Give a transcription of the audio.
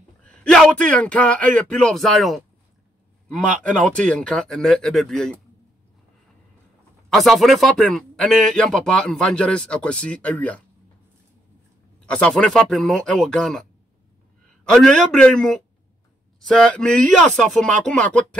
Yɛ a wote yɛn nka ɛyɛ Pillar of Zion ma ɛna wote yɛn nka ɛnɛ ɛda dua yi. Asafo ne fapem ɛne yɛn papa Evangelist Akwasi Awia. Asafo ne fapem no ɛwɔ Ghana. Awieeɛ berɛ yi mu sɛ meyi asafo maako maako.